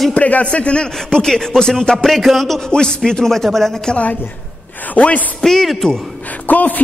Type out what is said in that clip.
Empregado, você está entendendo? Porque você não está pregando, o Espírito não vai trabalhar naquela área. O Espírito confiar.